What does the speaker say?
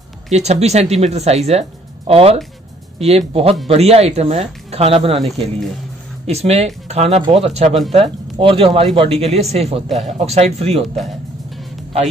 ये 26 centimetre size है और ये बहुत बढ़िया आइटम है खाना बनाने के लिए। इसमें खाना बहुत अच्छा बनता है और जो हमारी बॉडी के लिए सेफ होता है, ऑक्साइड फ्री होता है।